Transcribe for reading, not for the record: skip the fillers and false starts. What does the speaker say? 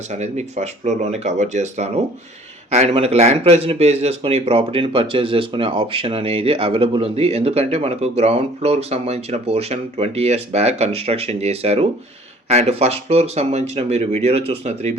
అనేది మీకు first ఫ్లోర్లోనే cover చేస్తాను. అండ్ మనకు ల్యాండ్ ప్రైస్ని బేస్ చేసుకుని ఈ ప్రాపర్టీని పర్చేస్ చేసుకునే ఆప్షన్ అనేది అవైలబుల్ ఉంది. ఎందుకంటే మనకు గ్రౌండ్ ఫ్లోర్కి సంబంధించిన portion 20 years back construction చేశారు. అండ్ ఫస్ట్ ఫ్లోర్కి సంబంధించిన మీరు వీడియోలో చూస్తున్న 3.